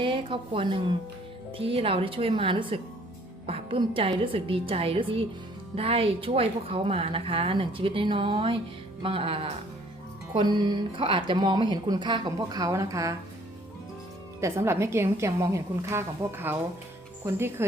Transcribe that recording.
ครอบครัวหนึ่งที่เราได้ช่วยมารู้สึก ปลาบปลื้มใจรู้สึกดีใจรู้สึกที่ได้ช่วยพวกเขามานะคะหนึ่งชีวิตน้อยๆบาง คนเขาอาจจะมองไม่เห็นคุณค่าของพวกเขานะคะ แต่สำหรับแม่เกียงแม่เกียงมองเห็นคุณค่าของพวกเขา คนที่เคย